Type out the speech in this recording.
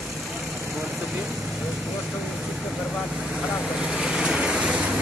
Court से फिर? Court से उस चीज़ को बर्बाद खराब कर।